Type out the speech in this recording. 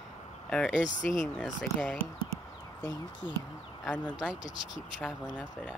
Or is seeing this, okay? Thank you. I would like to keep traveling up it.